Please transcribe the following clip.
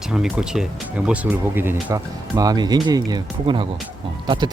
장미꽃의 모습을 보게 되니까 마음이 굉장히 푸근하고 따뜻.